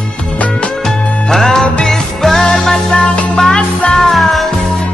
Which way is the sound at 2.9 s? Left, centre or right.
Left.